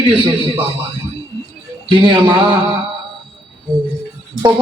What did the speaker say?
ပြည့်စုံစုံပါပါတယ်။ ဒီနေရာမှာ ဟို